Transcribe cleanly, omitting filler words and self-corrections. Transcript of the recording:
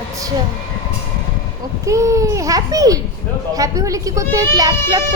আচ্ছা, ওকে, happy happy হলে কি করতে হয়? Clap clap.